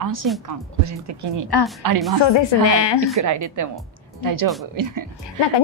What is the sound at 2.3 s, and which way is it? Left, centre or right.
Speech, left.